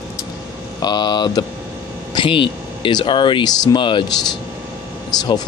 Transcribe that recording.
The paint is already smudged. So hopefully.